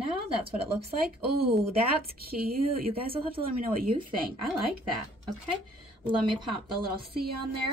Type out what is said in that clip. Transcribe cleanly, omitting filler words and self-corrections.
That's what it looks like. Oh, that's cute. You guys will have to let me know what you think. I like that. Okay, let me pop the little C on there.